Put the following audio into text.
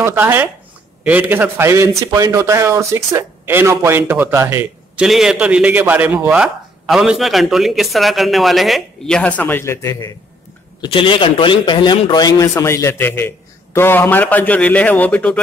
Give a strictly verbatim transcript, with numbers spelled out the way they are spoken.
होता है, एट के साथ five N C point होता है और six N O point होता है। चलिए ये तो रिले के बारे में हुआ। अब हम इसमें कंट्रोलिंग किस तरह करने वाले हैं यह समझ लेते हैं। तो चलिए कंट्रोलिंग पहले हम ड्राइंग में समझ लेते हैं। तो हमारे पास जो रिले है वो भी टू।